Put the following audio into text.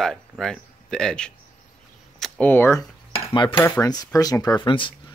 Right? The edge. Or my preference, personal preference,